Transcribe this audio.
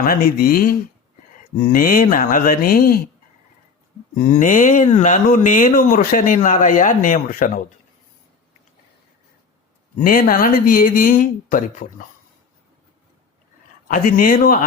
అననిది నేననదని నను నేను మృషని నారయ నే మృషనవుదు. నేను అననిది ఏది? పరిపూర్ణం. అది నేను.